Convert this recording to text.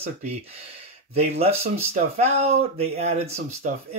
They left some stuff out, they added some stuff